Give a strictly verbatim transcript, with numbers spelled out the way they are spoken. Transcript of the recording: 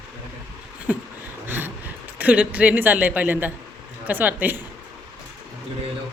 थोडं ट्रेनने चाललं आहे पहिल्यांदा, कसं वाटतंय? तिकडे गेलो.